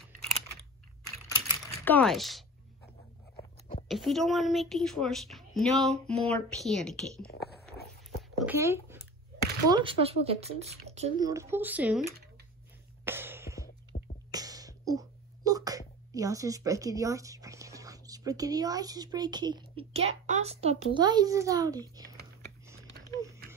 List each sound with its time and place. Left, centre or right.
1.9 s a woman's voice: centre
3.9 s a woman's voice: centre
8.2 s a sound: centre
9.7 s speech: centre
13.0 s a sound: centre
13.9 s music: left
14.3 s whispering: centre
16.1 s speech: centre
22.8 s a sound: centre